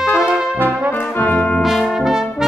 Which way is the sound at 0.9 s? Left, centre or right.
Left.